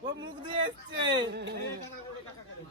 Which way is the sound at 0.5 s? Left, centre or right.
Centre.